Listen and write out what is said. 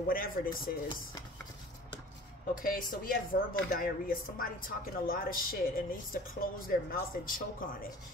Whatever this is. Okay, so we have verbal diarrhea. Somebody talking a lot of shit and needs to close their mouth and choke on it.